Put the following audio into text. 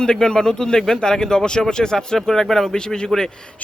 দেখবেন বা নতুন দেখবেন তারা কিন্তু অবশ্যই অবশ্যই সাবস্ক্রাইব করে রাখবেন এবং বেশি বেশি করে।